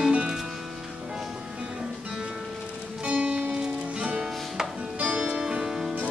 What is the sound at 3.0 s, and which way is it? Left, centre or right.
Music, right.